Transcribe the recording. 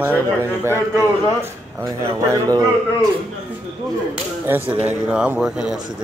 Planning to bring it back. I only had one little incident. You know, I'm working yesterday.